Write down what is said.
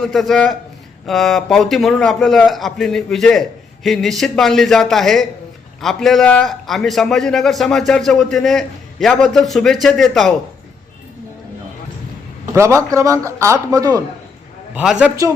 त्याचा पावती म्हणून आपल्याला आपली विजय ही निश्चित मानली जात आहे. आपल्याला आम्ही संभाजीनगर समाचारच्या वतीने याबद्दल शुभेच्छा देत आहोत. प्रभाग क्रमांक 8मधून भाजपचे.